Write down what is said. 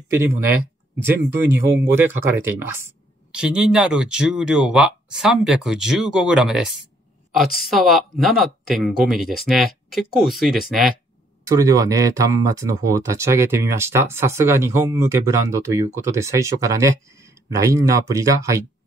ペリもね、全部日本語で書かれています。気になる重量は 315g です。厚さは 7.5mm ですね。結構薄いですね。それではね、端末の方を立ち上げてみました。さすが日本向けブランドということで、最初からね、LINE のアプリが入っ